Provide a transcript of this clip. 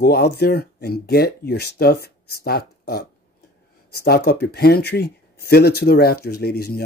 Go out there and get your stuff stocked up. Stock up your pantry. Fill it to the rafters, ladies and gentlemen.